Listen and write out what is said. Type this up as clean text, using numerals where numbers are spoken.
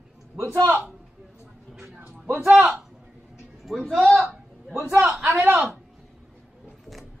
Bunso! Bunso! Bunso! Bunso! Angelo!